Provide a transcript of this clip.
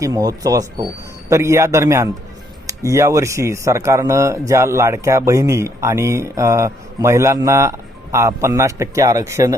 महोत्सव असतो. तर या दरम्यान यावर्षी सरकारनं ज्या लाडक्या बहिणी आणि महिलांना 50% आरक्षण.